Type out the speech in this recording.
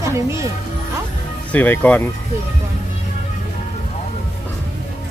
ไม่มีเอ้า ซื้อไว้ก่อน ซื้อก่อน